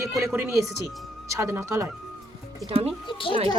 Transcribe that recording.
কোলে করে নিয়ে এসেছি ছাদনা তলায়। এটা আমি না, এটা।